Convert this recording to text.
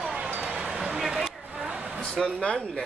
Snăn nang leh.